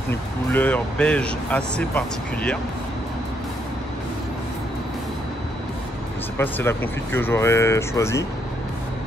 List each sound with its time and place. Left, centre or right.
0.1 s speech: centre
6.3 s speech: centre